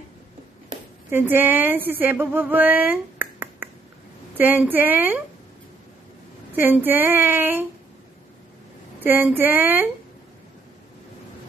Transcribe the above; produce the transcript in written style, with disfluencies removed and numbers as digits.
珍珍，谢谢布布布，珍珍，珍珍，珍珍。